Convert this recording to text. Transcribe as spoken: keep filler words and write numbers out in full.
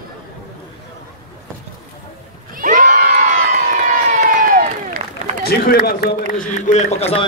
Dziękuję bardzo, bardzo dziękuję. Pokazałem.